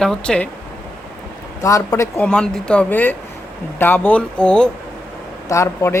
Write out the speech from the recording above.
হচ্ছে তারপরে কমান্ড দিতে হবে OO, তারপরে।